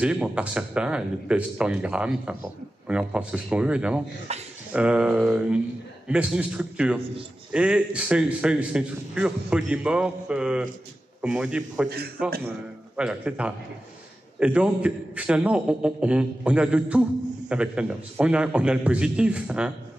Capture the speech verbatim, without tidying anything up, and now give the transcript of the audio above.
Bon, par certains, elle pèse tant de grammes, enfin bon, on en pense ce qu'on veut, évidemment. Euh, mais c'est une structure. Et c'est, c'est, c'est une structure polymorphe, euh, comme on dit, protéiforme, euh, voilà, et cetera. Et donc, finalement, on, on, on a de tout avec la nox. On a, on a le positif, hein.